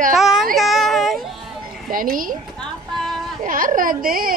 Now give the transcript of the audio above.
Come on, guys. Danny, யார் அது?